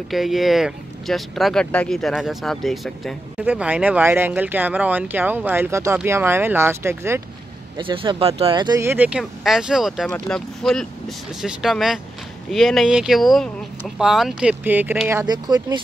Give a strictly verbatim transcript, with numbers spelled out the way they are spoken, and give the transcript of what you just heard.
कि ये just truck अड्डा की तरह, जैसा आप देख सकते हैं। तो भाई ने wide angle camera on किया हूँ मोबाइल का। तो अभी हम आए हैं लास्ट एग्जिट, जैसे बताया। तो ये देखें ऐसे होता है, मतलब फुल सिस्टम है, ये नहीं है कि वो पान थे फेंक रहे हैं। यहाँ देखो इतनी।